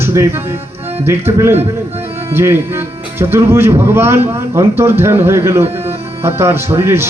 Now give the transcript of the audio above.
বসুদেব দেখতে পেলেন যে চতুর্ভুজ ভগবান অন্তর্ধান হয়ে গেল আর তার শরীরের।